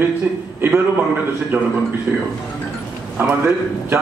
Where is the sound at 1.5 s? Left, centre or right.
Right.